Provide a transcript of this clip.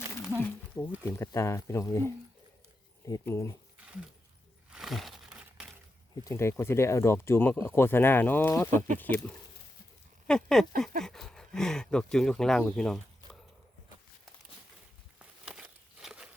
โอ้เต็มกระตาพี่น้องเลย เห็ดมือนี่ เฮ็ดจังใดก็สิได้เอาดอกจูมมาโฆษณาเนาะตอนปิดคลิป ดอกจูมอยู่ข้างล่างคุณพี่น้อง